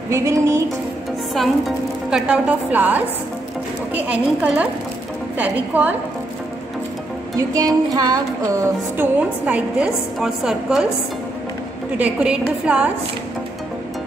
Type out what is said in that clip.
We will need some cutout of flowers, okay, any color, Fevicol. You can have stones like this or circles to decorate the flowers.